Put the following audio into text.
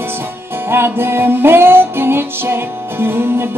Out there making it shake, doing the